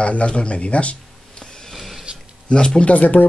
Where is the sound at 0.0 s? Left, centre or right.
Left.